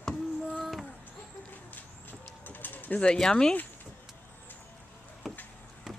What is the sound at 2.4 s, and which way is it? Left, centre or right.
Bird, left.